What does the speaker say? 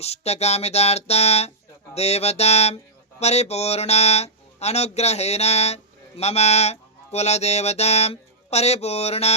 ఇష్టకామితార్థ దేవత పరిపూర్ణ అనుగ్రహేణ మమ కులదేవత పరిపూర్ణ.